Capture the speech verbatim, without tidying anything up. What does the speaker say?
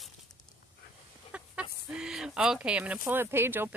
Okay, I'm gonna pull a page open.